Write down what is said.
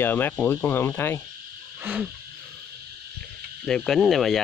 Giờ mắt mũi cũng không thấy. Đeo kính nhưng mà giờ.